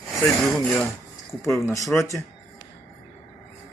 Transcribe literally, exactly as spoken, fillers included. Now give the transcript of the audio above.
Цей двигун я купив на шроті.